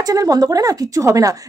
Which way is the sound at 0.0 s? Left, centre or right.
Right.